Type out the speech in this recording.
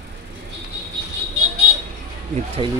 ये थैली।